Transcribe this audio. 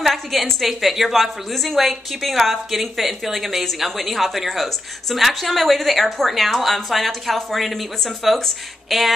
Back to Get and Stay Fit, your blog for losing weight, keeping off, getting fit, and feeling amazing. I'm Whitney Hawthorne, your host. So I'm actually on my way to the airport now. I'm flying out to California to meet with some folks, and